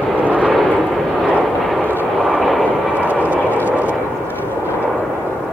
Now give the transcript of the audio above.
(no speech)